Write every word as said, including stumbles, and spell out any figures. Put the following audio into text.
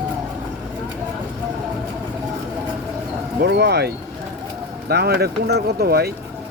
বড় ভাই, দাম এটা কোনটার কত ভাই?